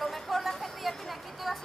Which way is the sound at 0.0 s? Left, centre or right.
Centre.